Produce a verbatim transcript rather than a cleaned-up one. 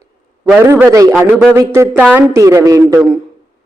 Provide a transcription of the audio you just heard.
வருவதை அனுபவித்துத்தான் தீர வேண்டும்.